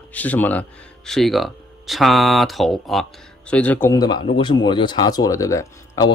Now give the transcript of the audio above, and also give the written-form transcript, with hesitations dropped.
是什么呢？是一个插头啊，所以这是公的嘛。如果是母的就插座了，对不对？啊，我。